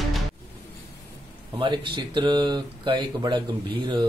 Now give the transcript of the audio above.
हमारे क्षेत्र का एक बड़ा गंभीर